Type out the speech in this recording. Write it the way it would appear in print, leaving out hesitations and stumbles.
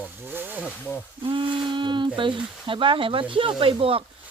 อกอยู่หักบ่ ไปให้ว่าเที่ยวไปบอก